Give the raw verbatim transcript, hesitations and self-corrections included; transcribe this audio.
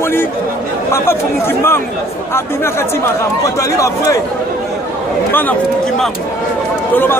Moni papa Mfumu Kimbangu abimaka ti makambo po toali bavrai bana Mfumu Kimbangu toloba.